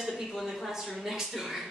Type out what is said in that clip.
The people in the classroom next door.